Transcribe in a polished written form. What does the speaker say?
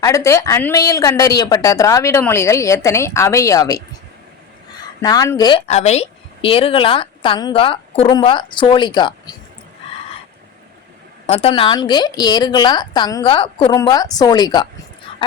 அடுத்து அண்மையில் கண்டறியப்பட்ட திராவிட மொழிகள் எத்தனை? அவை யாவை? 4. அவை எருகலா, தங்கா, குறும்பா, சோழிகா. மொத்தம் 4. எருகலா, தங்கா, குறும்பா, சோழிகா.